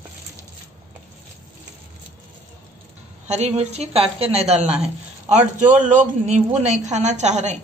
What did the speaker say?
हरी मिर्ची काट के नहीं डालना है। और जो लोग नींबू नहीं खाना चाह रहे।